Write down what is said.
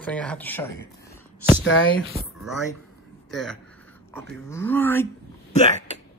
Thing I have to show you. Stay right there. I'll be right back.